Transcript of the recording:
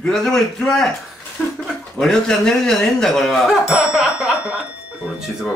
いくらでも言っちまえ。俺のチャンネルじゃねえんだこれは。俺チーズバー。